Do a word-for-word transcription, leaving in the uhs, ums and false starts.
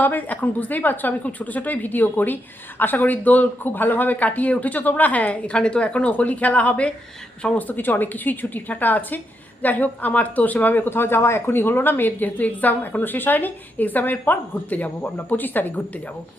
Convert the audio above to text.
হবে। এখন বুঝতেই পারছো আমি খুব ছোটো ছোটোই ভিডিও করি। আশা করি দোল খুব ভালোভাবে কাটিয়ে উঠেছো তোমরা। হ্যাঁ, এখানে তো এখনও হোলি খেলা হবে, সমস্ত কিছু অনেক কিছুই ছুটি ছাটা আছে। যাই হোক, আমার তো সেভাবে কোথাও যাওয়া এখনই হলো না, মেয়ের যেহেতু এক্সাম এখনও শেষ হয়নি, এক্সামের পর ঘুরতে যাব আমরা, পঁচিশ তারিখ ঘুরতে যাব।